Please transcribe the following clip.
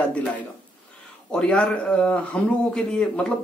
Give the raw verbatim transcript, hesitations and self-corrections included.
याद दिलाएगा। और यार हम लोगों के लिए मतलब।